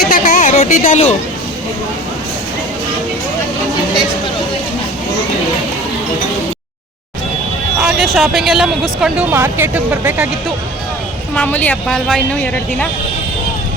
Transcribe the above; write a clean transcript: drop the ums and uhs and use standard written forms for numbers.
ಆಯ್ತಾಕ ರೋಟಿ ದಾಲು. ಹಾಗೆ ಶಾಪಿಂಗ್ ಎಲ್ಲ ಮುಗಿಸ್ಕೊಂಡು ಮಾರ್ಕೆಟಿಗೆ ಬರಬೇಕಾಗಿತ್ತು. ಮಾಮೂಲಿ ಹಬ್ಬ ಅಲ್ವಾ, ಇನ್ನೂ 2 ದಿನ.